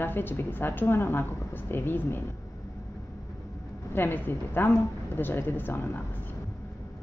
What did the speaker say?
Fotografija će biti sačuvana onako kako ste je vi izmenili. Premestite tamo gde želite da se ona nalazi.